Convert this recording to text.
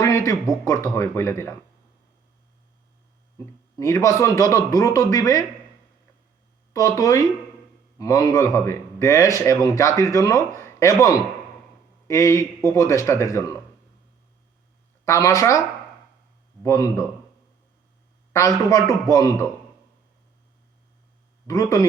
পরিণতি ভোগ করতে হবে বলে দিলাম। নির্বাচন যত দ্রুত দিবে ততই মঙ্গল হবে দেশ এবং জাতির জন্য এবং এই উপদেষ্টাদের জন্য। তামাশা বন্ধ, টালটু পাল্টু বন্ধ, দ্রুত।